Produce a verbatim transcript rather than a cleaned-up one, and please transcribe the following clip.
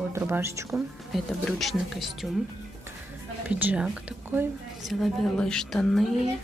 Вот рубашечку. Это брючный костюм. Пиджак такой. Взяла белые штаны.